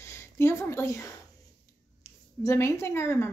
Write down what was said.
The main thing I remember.